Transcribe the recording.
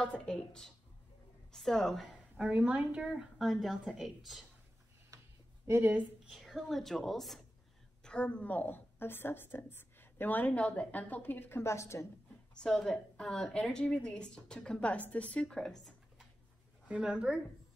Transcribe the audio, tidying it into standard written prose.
Delta H. So a reminder on delta H. It is kilojoules per mole of substance. They want to know the enthalpy of combustion, so the energy released to combust the sucrose. Remember,